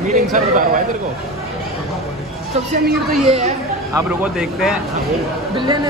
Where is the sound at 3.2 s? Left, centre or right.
Right.